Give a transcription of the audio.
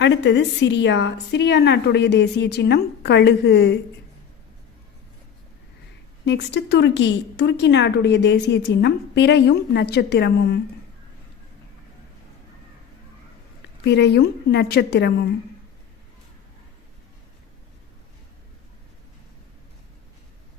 அடுத்தது Syria. Syria நாட்டுடைய தேசிய சின்னம் கழுகு. நெக்ஸ்ட் துருக்கி. துருக்கி நாட்டுடைய தேசிய சின்னம் பிறையும் நட்சத்திரமும். பிறையும் நட்சத்திரமும்.